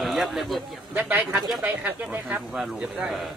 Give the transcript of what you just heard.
เย็บได้ครับเย็บได้ครับเย็บได้ครับ ผู้ว่าลง เย็บได้